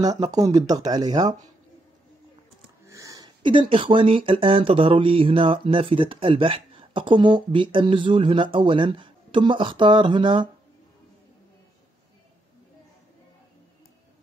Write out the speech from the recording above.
نقوم بالضغط عليها. إذا إخواني الآن تظهر لي هنا نافذة البحث، أقوم بالنزول هنا أولا، ثم أختار هنا.